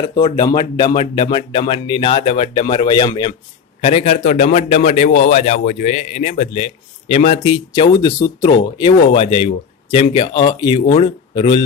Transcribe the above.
તો ડમટ ડમટ ડમટ ડમટ નિનાદવટ ડમરવયમ એમ. ખરેખર તો ડમટ ડમટ એવો અવાજ આવવો જોઈએ, એને બદલે એમાંથી 14 સૂત્રો એવો અવાજ આવ્યો, જેમ કે અ ઈ ઉણ રૂલ.